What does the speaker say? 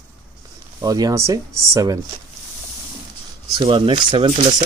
और यहाँ से सेवेंथ। उसके बाद next seventh lesson.